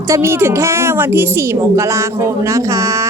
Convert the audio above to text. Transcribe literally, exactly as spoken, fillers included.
จะมีถึงแค่วันที่ สี่ มกราคมนะคะ